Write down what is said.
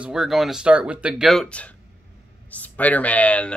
We're going to start with the GOAT, Spider-Man.